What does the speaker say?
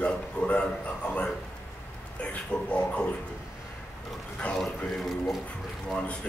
I go down, I'm an ex-football coach with the college band. We first won the state.